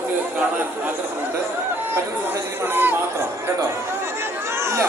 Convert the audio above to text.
കാണാൻ ആഗ്രഹമുണ്ട്. പറ്റുന്ന സാഹചര്യമാണെങ്കിൽ മാത്രം കേട്ടോ. ഇല്ല.